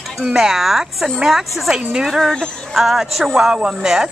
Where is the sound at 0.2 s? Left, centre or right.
Centre.